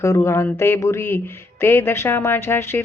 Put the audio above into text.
करू अंते बुरी ते दशा माझ्या.